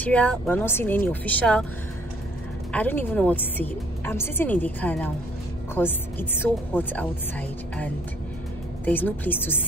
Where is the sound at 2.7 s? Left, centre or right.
Centre.